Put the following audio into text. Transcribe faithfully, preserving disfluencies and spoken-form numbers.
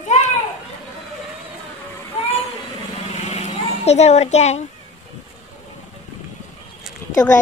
इधर और क्या है? तो।